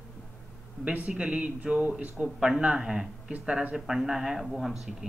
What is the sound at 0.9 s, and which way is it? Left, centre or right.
Speech, right.